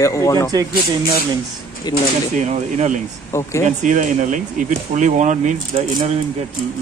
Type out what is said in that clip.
You can check with inner links. Inner You can see, the inner links. Okay. You can see the inner links. If it fully worn out means the inner link get.